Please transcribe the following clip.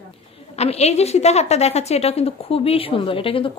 আমি এই যে সীতাহারটা দেখাচ্ছি, এটাও কিন্তু খুবই সুন্দর, এটা কিন্তু।